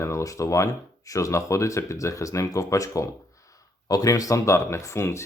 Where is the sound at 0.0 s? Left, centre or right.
Left.